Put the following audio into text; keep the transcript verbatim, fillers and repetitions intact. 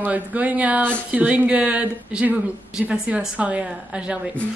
En mode going out, feeling good. J'ai vomi. J'ai passé ma soirée à, à gerber.